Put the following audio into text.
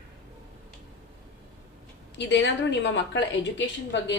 ಇದೇನಾದರೂ ನಿಮ್ಮ ಮಕ್ಕಳ ಎಜುಕೇಷನ್ ಬಗ್ಗೆ.